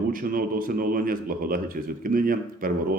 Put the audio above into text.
Залученого до усиновлення з благодаті через відкинення первородного.